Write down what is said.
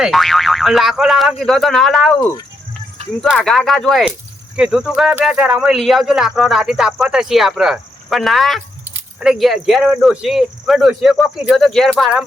અને લાખો લાવવા કીધો તો ના લાવું, એમ તો આગા આગા જ હોય. કીધું તું કરે બે તારામાં લઈ આવજો લાકડો, રાતે તાપવા થશે આપડે. પણ ના, અને ઘેર ડોશી, હવે ડોશીએ કોક કીધો તો ઘેર પારા.